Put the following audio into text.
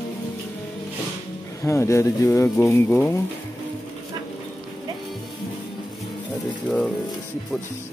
Ha, dia ada jual gonggong. Ada jual siput.